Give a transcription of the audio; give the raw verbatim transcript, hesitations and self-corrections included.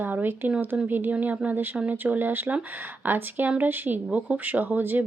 আরও একটি নতুন ভিডিও নিয়ে আপনাদের সামনে চলে আসলাম। আজকে আমরা শিখব খুব সহজে।